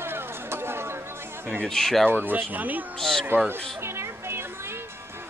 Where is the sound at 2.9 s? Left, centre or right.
Centre.